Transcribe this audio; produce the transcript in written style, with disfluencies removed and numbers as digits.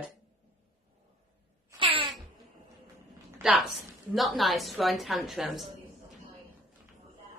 That's not nice throwing tantrums.